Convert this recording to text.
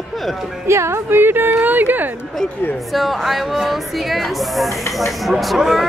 Yeah, but you're doing really good. Thank you. So I will see you guys tomorrow.